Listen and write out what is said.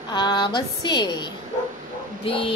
Let's see. The